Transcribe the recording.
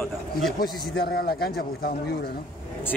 Y después hiciste arreglar la cancha porque estaba muy dura, ¿no? Sí.